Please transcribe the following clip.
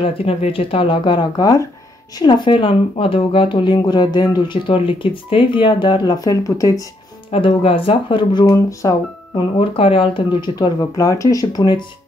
Gelatină vegetală agar-agar și la fel am adăugat o lingură de îndulcitor lichid stevia, dar la fel puteți adăuga zahăr brun sau un oricare alt îndulcitor vă place și puneți.